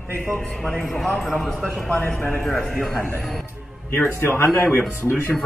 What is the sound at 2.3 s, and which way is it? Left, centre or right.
Speech, centre.